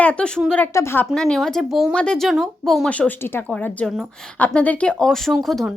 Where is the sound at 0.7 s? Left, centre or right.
Left.